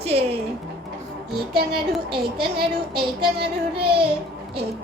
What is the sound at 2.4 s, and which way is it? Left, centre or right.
Speech, right.